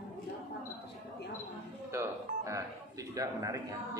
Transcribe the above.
Dapat atau seperti apa? Betul. Nah, itu juga menarik ya.